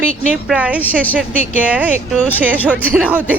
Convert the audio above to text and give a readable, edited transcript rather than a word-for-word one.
Picnic প্রায় শেষের দিকে, একটু শেষ হতে না হতে।